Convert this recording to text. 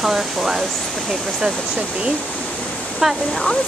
Colorful as the paper says it should be. But it also